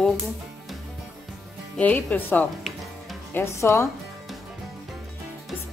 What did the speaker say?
Fogo. E aí, pessoal, é só